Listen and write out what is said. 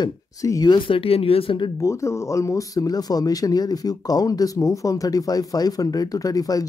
See, US 30 and US 100 both have almost similar formation here. If you count this move from 35,500 to 35.